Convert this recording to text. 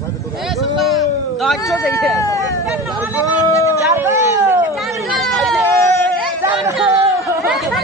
10 jeye. Jargo. Jargo.